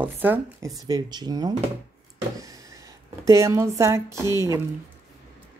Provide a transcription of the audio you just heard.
Esse verdinho. Temos aqui.